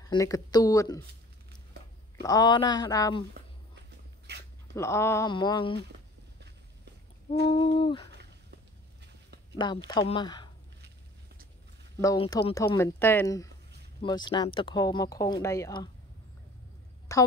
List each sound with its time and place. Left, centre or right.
0.0 s speech: centre
2.2 s speech: centre
4.3 s dog: right
4.7 s speech: centre
7.5 s speech: centre
8.1 s a sound: right
9.6 s speech: centre
12.0 s speech: centre
17.1 s speech: centre